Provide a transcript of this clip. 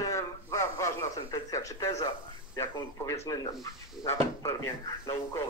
Ważna sentencja czy teza, jaką powiedzmy nawet w formie naukowej.